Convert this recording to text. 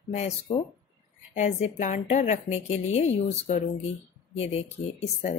मैं इसको as a planter रखने के लिए यूज़ करूँगी। ये देखिए इस तरह।